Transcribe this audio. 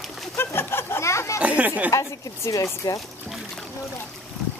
As you can see, Mexico.